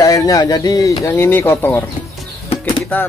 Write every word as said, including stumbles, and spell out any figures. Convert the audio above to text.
Airnya, jadi yang ini kotor. Oke, kita